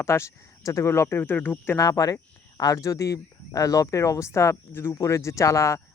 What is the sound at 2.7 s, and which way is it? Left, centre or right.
Speech, left.